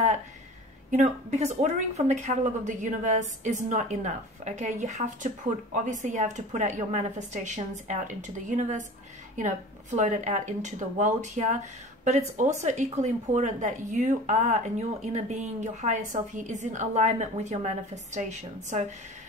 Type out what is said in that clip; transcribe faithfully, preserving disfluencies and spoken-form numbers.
You know, because ordering from the catalog of the universe is not enough, okay? You have to put, obviously you have to put out your manifestations out into the universe, you know, float it out into the world here. But it's also equally important that you are, and your inner being, your higher self here, is in alignment with your manifestation. So